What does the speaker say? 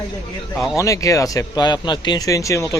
অনেক ঘের আছে, প্রায় আপনার 300 ইঞ্চির মতো।